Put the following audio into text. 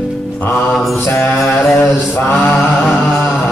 I'm satisfied.